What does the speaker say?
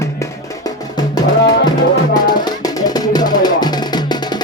भरत होळकर नेपलीचा पैलवान.